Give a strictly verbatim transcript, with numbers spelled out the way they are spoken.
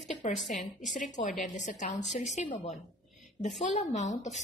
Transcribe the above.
fifty percent is recorded as accounts receivable. The full amount of